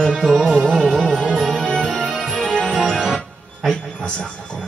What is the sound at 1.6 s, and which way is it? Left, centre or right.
Music, centre.